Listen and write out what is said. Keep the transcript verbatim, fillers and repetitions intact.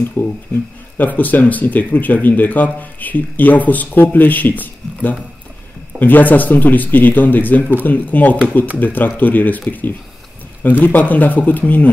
Cu, le-a făcut semnul Sfintei Cruci, a vindecat și ei au fost copleșiți. Da? În viața Sfântului Spiridon, de exemplu, când, cum au tăcut detractorii respectivi? În clipa când a făcut minuni.